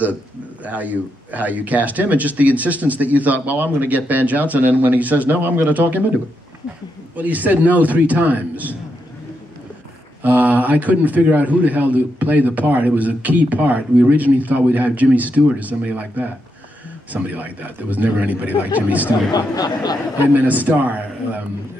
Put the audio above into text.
How you cast him, and just the insistence that you thought, well, I'm going to get Ban Johnson, and when he says no, I'm going to talk him into it. Well, he said no 3 times. I couldn't figure out who the hell to play the part. It was a key part. We originally thought we'd have Jimmy Stewart or somebody like that. Somebody like that. There was never anybody like Jimmy Stewart. I meant a star.